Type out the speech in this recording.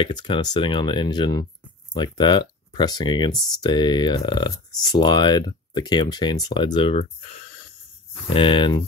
It's kind of sitting on the engine like that, pressing against a slide. The camchain slides over. And